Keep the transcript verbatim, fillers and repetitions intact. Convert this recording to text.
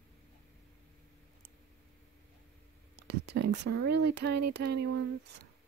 Just doing some really tiny, tiny ones.